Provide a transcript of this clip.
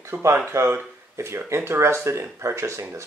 Coupon code if you're interested in purchasing this.